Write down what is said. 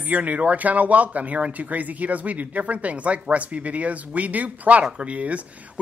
If you're new to our channel, welcome. Here on Two Crazy Ketos, we do different things like recipe videos, we do product reviews,